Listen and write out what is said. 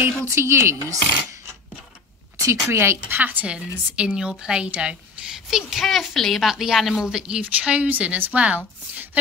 Able to use to create patterns in your Playdoh. Think carefully about the animal that you've chosen as well.